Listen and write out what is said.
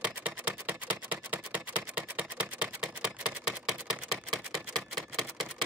(no speech)